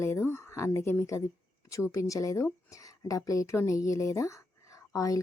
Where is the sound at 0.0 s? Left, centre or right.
Left.